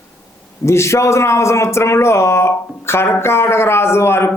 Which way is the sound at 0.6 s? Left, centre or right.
Left.